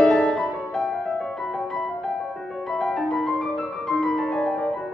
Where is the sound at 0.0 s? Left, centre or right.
Centre.